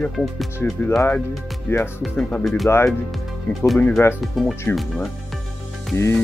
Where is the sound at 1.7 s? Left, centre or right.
Left.